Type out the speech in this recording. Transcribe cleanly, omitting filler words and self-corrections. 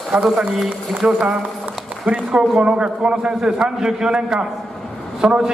角谷道夫さん、府立高校の学校の先生39年間、そのうち。